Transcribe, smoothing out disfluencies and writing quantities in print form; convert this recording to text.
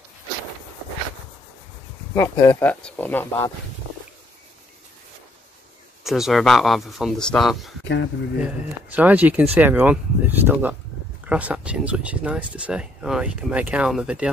Not perfect, but not bad. As we're about to have a thunderstorm. Yeah. So as you can see, everyone, they've still got cross hatchings, which is nice to see. Oh, you can make out on the video.